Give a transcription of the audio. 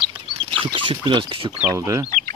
Şu küçük biraz küçük kaldı.